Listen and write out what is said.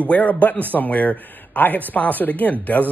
Wear a button somewhere. I have sponsored, again, dozens.